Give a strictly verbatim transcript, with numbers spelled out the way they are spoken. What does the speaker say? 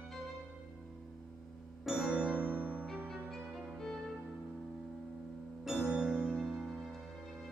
(no speech)